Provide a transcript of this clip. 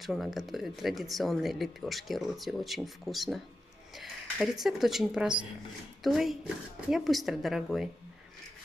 Джуна готовит традиционные лепешки роти. Очень вкусно. Рецепт очень простой. Я быстро, дорогой.